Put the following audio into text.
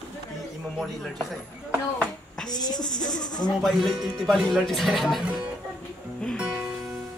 I momoli allergy sai. No. Momo pa ipali allergy sai.